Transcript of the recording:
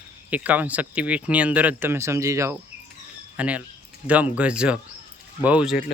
51 શક્તિપીઠની અંદર જ તમે સમજી જાઓ અને એકદમ ગજબ, બહુ જ એટલે.